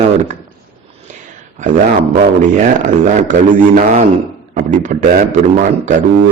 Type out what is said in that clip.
அவருக்கு. அதுதான் அப்பாவுடைய, அதுதான் கழுதினான். அப்படிப்பட்ட பெருமான் கரூர்.